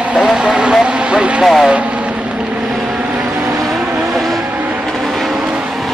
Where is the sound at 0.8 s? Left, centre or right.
Centre.